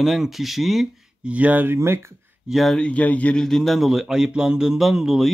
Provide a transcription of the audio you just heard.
Kişiyi yerildiğinden dolayı, ayıplandığından dolayı.